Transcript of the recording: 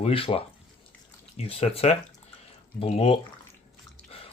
Вийшла. І все це було.